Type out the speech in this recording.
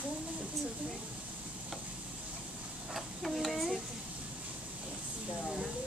It's so pretty. Mira, siete.